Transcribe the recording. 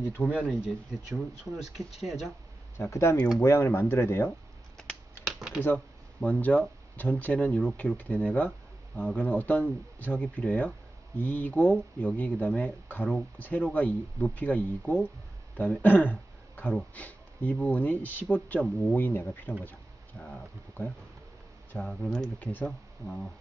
이제 도면은 이제 대충 손으로 스케치를 해야죠. 자, 그 다음에 이 모양을 만들어야 돼요. 그래서 먼저 전체는 이렇게 이렇게 된 애가 그러면 어떤 석이 필요해요? 2고 여기 그 다음에 가로 세로가 2, 높이가 2고 그 다음에 가로 이 부분이 15.5인 애가 필요한 거죠. 자, 볼까요? 자, 그러면 이렇게 해서.